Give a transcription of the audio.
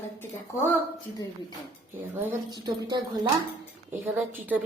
দেখো চিতই পিঠা। এখানে চিতই পিঠা ঘোলা, এখানে চিতই।